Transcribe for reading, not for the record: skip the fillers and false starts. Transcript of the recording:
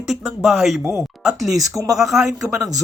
Ng bahay mo. At least kung makakain ka man ng